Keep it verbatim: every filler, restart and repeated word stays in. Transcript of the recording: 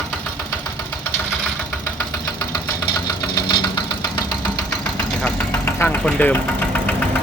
นะครับช่างคนเดิม